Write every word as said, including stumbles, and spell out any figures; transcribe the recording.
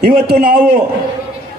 ಇವತ್ತು ನಾವು.